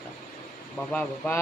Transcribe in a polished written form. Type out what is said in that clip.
Bye bye.